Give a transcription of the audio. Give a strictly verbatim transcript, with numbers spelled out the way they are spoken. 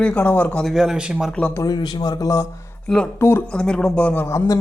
கனவாக இருக்கும். அது வேலை விஷயமா இருக்கலாம், தொழில் விஷயமா இருக்கலாம், இல்லை டூர் அந்த மாதிரி கூட போகிற மாதிரி. அந்த.